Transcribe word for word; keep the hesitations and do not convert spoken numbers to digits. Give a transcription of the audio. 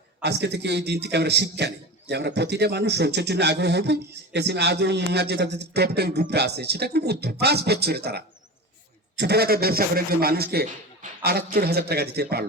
আজকে থেকে এই দিন থেকে আমরা শিক্ষা নিই যে আমরা প্রতিটা মানুষ সঞ্চয়ের জন্য আগ্রহী হব। এস এম আজম মুন্নার যে তাদের টপ টেন গ্রুপটা আছে, সেটা খুব উত্তম। পাঁচ বছরে তারা ছোটখাটো ব্যবসা করে একজন মানুষকে আটাত্তর হাজার টাকা দিতে পারলো।